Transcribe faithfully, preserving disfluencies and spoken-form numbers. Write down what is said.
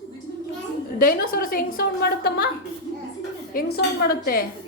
Dinosaurs ಹೆಂಗ್ sound ಮಾಡುತ್ತಮ್ಮ? ಹೆಂಗ್ sound ಮಾಡುತ್ತೆ?